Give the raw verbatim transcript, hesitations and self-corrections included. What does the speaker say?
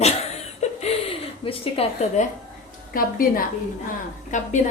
Mistake ಆಗ್ತದೆ. ಕಬ್ಬಿನ, ಹಾ, ಕಬ್ಬಿನ.